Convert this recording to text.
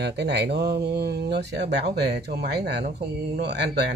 Cái này nó sẽ báo về cho máy là nó không, nó an toàn.